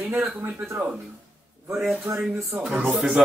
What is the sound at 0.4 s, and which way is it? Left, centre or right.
Speech, right.